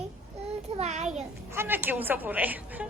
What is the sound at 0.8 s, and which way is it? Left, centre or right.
Speech, right.